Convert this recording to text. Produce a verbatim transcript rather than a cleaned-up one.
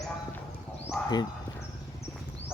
ที่